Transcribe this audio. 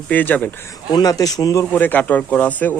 পেয়ে যাবেন। ওড়নাতে সুন্দর করে কাটওয়ার্ক করা আছে।